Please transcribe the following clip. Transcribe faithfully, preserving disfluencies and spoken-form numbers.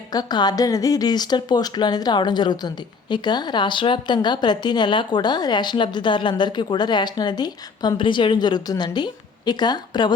యొక్క కార్డు అనేది రిజిస్టర్ పోస్టులో అనేది రావడం జరుగుతుంది. ఇక రాష్ట్ర వ్యాప్తంగా ప్రతి నెల కూడా రేషన్ లబ్ధిదారులందరికీ కూడా రేషన్ అనేది పంపిణీ చేయడం జరుగుతుందండి. ఇక ప్రభుత్వ.